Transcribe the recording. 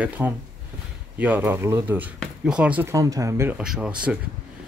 Tam yararlıdır. Yuxarısı tam təmir, aşağısı.